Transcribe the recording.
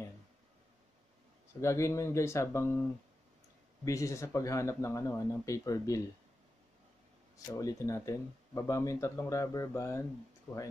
Yan. So gagawin mo yun guys habang busy siya sa paghanap ng paper bill. So ulitin natin. Baba mo yung tatlong rubber band, kuhain.